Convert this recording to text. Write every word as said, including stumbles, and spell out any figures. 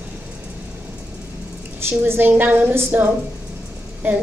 She was laying down on the snow, and